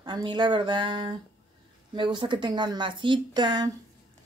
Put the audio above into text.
A mí la verdad me gusta que tengan masita.